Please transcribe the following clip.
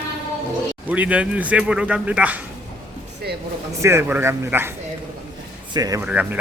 우리는 세부로 갑니다. 세부로 갑니다. 세부로 갑니다. 세부로 갑니다. 세부로 갑니다.